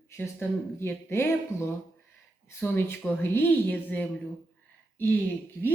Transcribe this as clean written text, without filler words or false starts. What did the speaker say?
Що стає тепло, сонечко гріє землю і квіти.